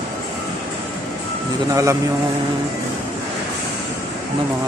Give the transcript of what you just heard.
Hindi ko na alam yung ano, mga